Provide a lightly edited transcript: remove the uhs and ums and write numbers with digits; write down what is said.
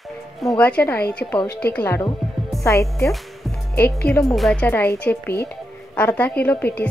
मुगाच्या डाळीचे पौष्टिक लाडू. साहित्य: 1 किलो मुगाच्या डाळीचे पीठ, अर्धा किलो पिठी.